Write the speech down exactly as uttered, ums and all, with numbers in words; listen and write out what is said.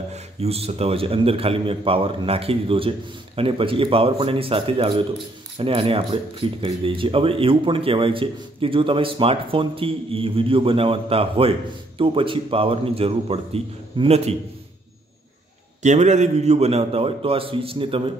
Use થતા હોય છે. અંદર ખાલી મેં પાવર નાખી દીધો છે અને પછી એ પાવર પણ એની સાથે જ આવ્યો હતો અને આને આપણે ફિટ કરી દઈએ છીએ. હવે એવું પણ કહેવાય છે કે જો તમે સ્માર્ટફોનથી વિડીયો બનાવતા હોય તો પછી પાવરની જરૂર પડતી નથી. કેમેરાથી વિડીયો બનાવતા હોય તો આ સ્વિચને તમે